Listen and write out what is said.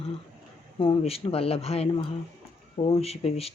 ఓం విష్ణువల్లభాయ నమః. ఓం శిపి.